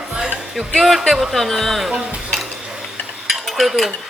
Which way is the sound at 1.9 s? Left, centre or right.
Centre.